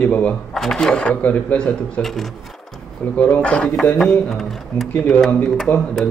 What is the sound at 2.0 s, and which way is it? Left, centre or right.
Speech, centre.